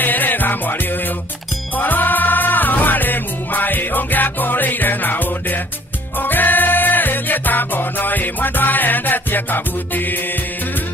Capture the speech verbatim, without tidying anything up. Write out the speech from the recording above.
Ĩrĩga mwarĩ ũyũ korwo warĩ muma ĩ ũngĩakũrĩire na ũnde ũgĩthiĩ ta mbono ĩ Mwendwa endetie kabuti.